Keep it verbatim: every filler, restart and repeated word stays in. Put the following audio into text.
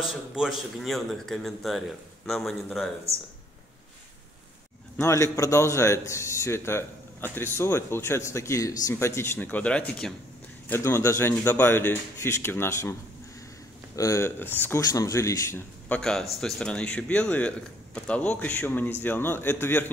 Ваших больше гневных комментариев, нам они нравятся. Ну, Олег продолжает все это отрисовывать. Получаются такие симпатичные квадратики. Я думаю, даже они добавили фишки в нашем э, скучном жилище. Пока с той стороны еще белые, потолок еще мы не сделали. Но эту верхнюю